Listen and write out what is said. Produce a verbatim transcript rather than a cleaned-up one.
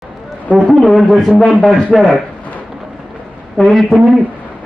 Okul öncesinden başlayarak eğitimin.